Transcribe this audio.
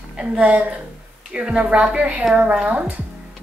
And then you're gonna wrap your hair around.